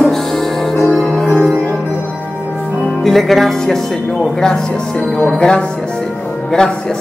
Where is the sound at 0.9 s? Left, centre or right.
Centre.